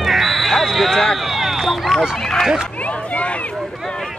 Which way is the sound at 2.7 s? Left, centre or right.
Left.